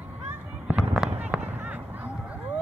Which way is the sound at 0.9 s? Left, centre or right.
Centre.